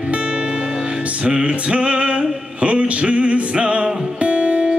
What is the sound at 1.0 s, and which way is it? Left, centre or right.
Music, right.